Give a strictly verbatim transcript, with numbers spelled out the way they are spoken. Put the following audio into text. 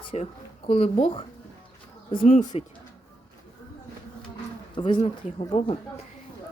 Коли Бог змусить визнати його Богом.